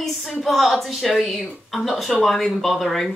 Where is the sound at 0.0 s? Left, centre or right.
Centre.